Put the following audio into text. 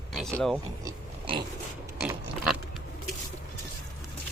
Ayan sila oh.